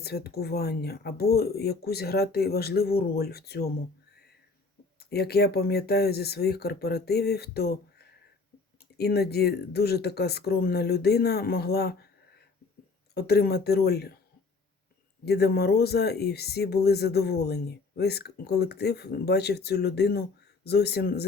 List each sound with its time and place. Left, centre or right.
0.0 s speech: left
4.9 s speech: left
13.1 s speech: left
15.2 s speech: left